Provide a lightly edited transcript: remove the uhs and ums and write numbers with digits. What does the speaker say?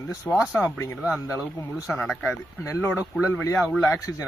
வந்து சுவாசம் அப்படிங்கிறது அந்த அளவுக்கு முழுசா நடக்காது. நெல்லோட குழல் வழியா உள்ள ஆக்சிஜன்.